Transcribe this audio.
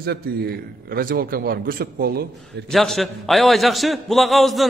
Тиги раздевалканын баарын көрсөтүп коелу. Жакшы, аябай жакшы. Бул агабыздын.